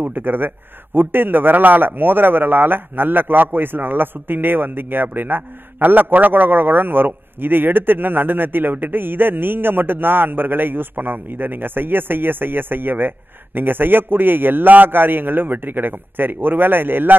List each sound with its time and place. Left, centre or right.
0.0 s a man's voice: right